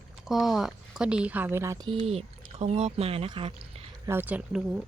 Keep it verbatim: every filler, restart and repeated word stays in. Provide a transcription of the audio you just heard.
ก็ก็ดีค่ะเวลาที่เขางอกมานะคะ เราจะรู้